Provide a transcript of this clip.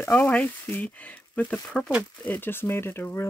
Oh, I see. With the purple, it just made it a really